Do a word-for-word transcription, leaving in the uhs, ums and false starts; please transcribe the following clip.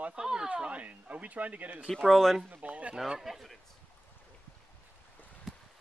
I thought we were trying. Are we trying to get it as far away Keep rolling. from the ball as No.